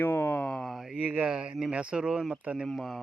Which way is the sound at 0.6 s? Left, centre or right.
Centre.